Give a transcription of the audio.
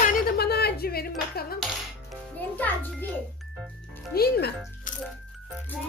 Tane de bana acı verin bakalım. Benimki acı değil. Değil mi?